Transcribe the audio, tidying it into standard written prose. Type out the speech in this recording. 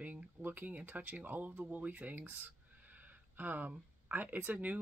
Looking and touching all of the woolly things. It's a new